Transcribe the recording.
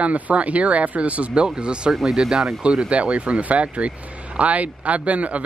On the front here after this was built, because this certainly did not include it that way from the factory. I've been a